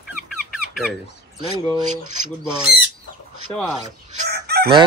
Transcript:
Mango, good boy, শাবাশ।